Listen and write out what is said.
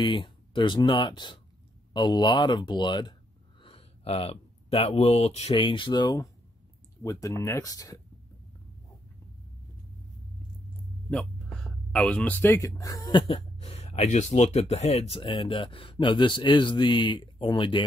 There's not a lot of blood. That will change, though, with the next. No, I was mistaken. I just looked at the heads, and no, this is the only damage.